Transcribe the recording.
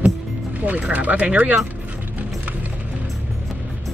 Holy crap. Okay, here we go.